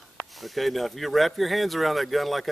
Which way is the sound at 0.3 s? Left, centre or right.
Centre.